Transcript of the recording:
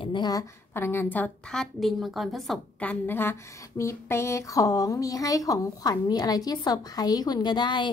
นะคะ พลังงานชาวธาตุดินมังกรพฤษภกันนะคะ มีเปย์ของมีให้ของขวัญมีอะไรที่เซอร์ไพรส์คุณก็ได้